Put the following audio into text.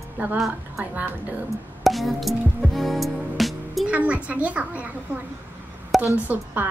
แล้วก็ถอยมาเหมือนเดิม ทำเหมือนชั้นที่2เลยนะทุกคน จนสุดปลา